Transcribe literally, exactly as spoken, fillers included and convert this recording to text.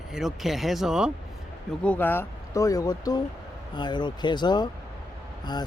이렇게 해서 요거가 또 요것도 이렇게 해서.